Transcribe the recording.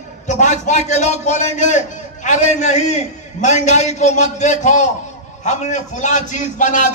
तो भाजपा के लोग बोलेंगे अरे नहीं, महंगाई को मत देखो, हमने फला चीज बना।